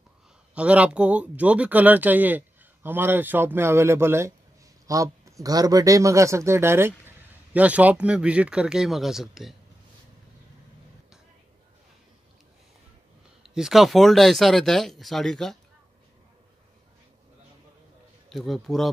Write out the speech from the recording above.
अगर आपको जो भी कलर चाहिए हमारे शॉप में अवेलेबल है, आप घर बैठे ही मंगा सकते हैं डायरेक्ट, या शॉप में विजिट करके ही मंगा सकते हैं। इसका फोल्ड ऐसा रहता है साड़ी का, देखो पूरा।